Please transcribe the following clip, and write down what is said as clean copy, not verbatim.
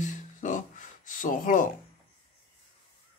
1916।